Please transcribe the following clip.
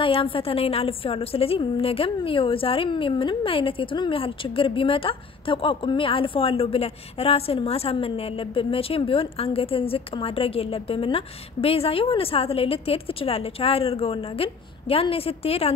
ያን ፈተናዬን አልፌዋለሁ። ስለዚህ ነገም ዛሬም ምንም አይነት የቱንም ያህል ችግር ቢመጣ ተቋቁሜ አልፈዋለሁ ብለህ ራስን ማሳመን ያለብህ። መቼም ቢሆን አንገትን ዝቅ ማድረግ የለብም። እና ቤዛ የሆነ ሰዓት ላይ ልትሄድ ትችላለች፣ አያደርገውና ግን ያኔ ስትሄድ።